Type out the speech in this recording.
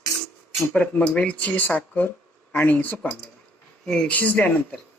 परत मग वेलची, साखर आणि सुकामेवा हे शिजल्यानंतर.